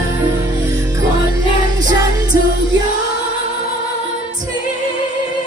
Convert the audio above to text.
คนอย่างฉันถูกโยนทิ้ง